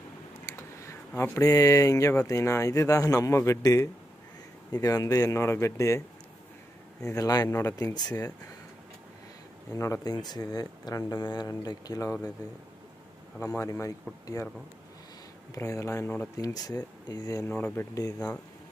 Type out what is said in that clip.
அப்படியே இங்கே பார்த்தீங்கன்னா இதுதான் நம்ம பெட்டு. இது வந்து என்னோடய பெட்டு. இதெல்லாம் என்னோடய திங்ஸு. இது ரெண்டுமே ரெண்டு கிலோ ஒரு இது அலமாரி மாதிரி குட்டியாக இருக்கும். அப்புறம் இதெல்லாம் என்னோடய திங்ஸு. இது என்னோடய பெட்டு இதுதான்.